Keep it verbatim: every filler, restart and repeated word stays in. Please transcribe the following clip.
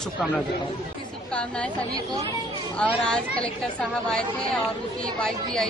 शुभकामनाएं देता हूँ। शुभकामनाएं सभी को। और आज कलेक्टर साहब आए थे और उनकी वाइफ भी आई।